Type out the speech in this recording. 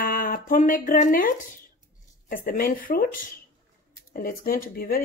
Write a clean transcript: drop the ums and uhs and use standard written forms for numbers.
Pomegranate as the main fruit, and it's going to be very